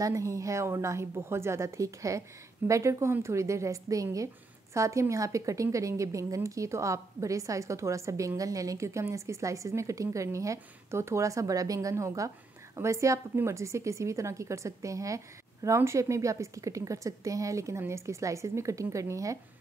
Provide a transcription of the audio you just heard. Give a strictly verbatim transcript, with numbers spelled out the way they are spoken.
नहीं है और ना ही बहुत ज़्यादा थिक है। बैटर को हम थोड़ी देर रेस्ट देंगे। साथ ही हम यहाँ पे कटिंग करेंगे बैंगन की। तो आप बड़े साइज़ का थोड़ा सा बैंगन ले लें, क्योंकि हमने इसकी स्लाइसेस में कटिंग करनी है तो थोड़ा सा बड़ा बैंगन होगा। वैसे आप अपनी मर्ज़ी से किसी भी तरह की कर सकते हैं, राउंड शेप में भी आप इसकी कटिंग कर सकते हैं, लेकिन हमने इसकी स्लाइसेस में कटिंग करनी है।